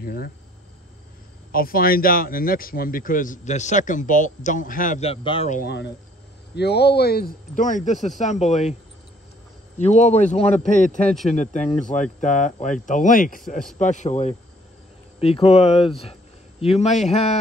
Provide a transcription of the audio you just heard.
Here. I'll find out in the next one because the second bolt don't have that barrel on it. You always, during disassembly, you always want to pay attention to things like that, like the length especially, because you might